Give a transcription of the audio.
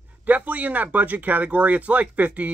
Definitely in that budget category. It's like 50,